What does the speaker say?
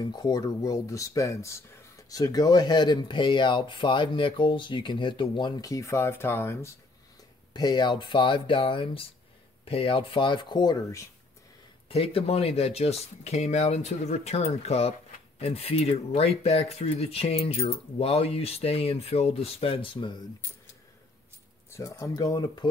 And quarter will dispense. So go ahead and pay out 5 nickels. You can hit the 1 key 5 times. Pay out 5 dimes. Pay out 5 quarters. Take the money that just came out into the return cup and feed it right back through the changer while you stay in fill dispense mode. So I'm going to put